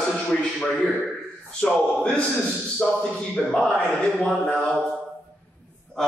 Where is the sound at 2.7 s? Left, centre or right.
Centre.